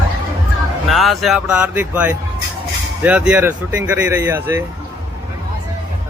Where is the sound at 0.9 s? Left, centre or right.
Centre.